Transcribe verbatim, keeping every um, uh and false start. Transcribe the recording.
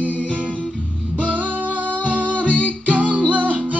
Berikanlah.